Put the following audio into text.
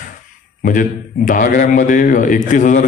म्हणजे 10 ग्रॅममध्ये 31,000.